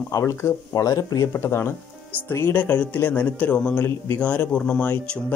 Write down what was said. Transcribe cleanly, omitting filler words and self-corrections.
അവൾക്ക് വളരെ പ്രിയപ്പെട്ടതാണ്. സ്ത്രീയുടെ കഴുത്തിലെ നനുത്ത രോമങ്ങളിൽ വികാരപൂർണമായി ചുംബനം.